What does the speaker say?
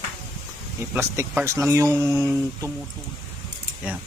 Eh, plastic parts lang yung tumutulo. Yan.